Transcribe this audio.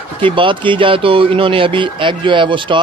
की बात की जाए तो इन्होंने अभी एग जो है वो स्टार्ट।